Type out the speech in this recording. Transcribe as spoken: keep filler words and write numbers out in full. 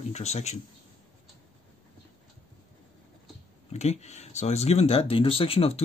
Intersection. Okay, so it's given that the intersection of two